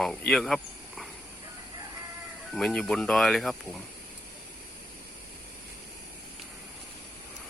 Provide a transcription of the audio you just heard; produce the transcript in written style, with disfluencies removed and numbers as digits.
อกเยอะครับ เหมือนอยู่บนดอยเลยครับผม